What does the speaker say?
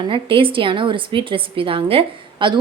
டேஸ்டியான ஒரு sweet recipe தாங்க. அதுவும்.